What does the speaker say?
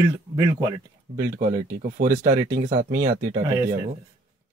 Build quality. Build quality को 4 star rating के साथ में ही आती है टाटा टियागो।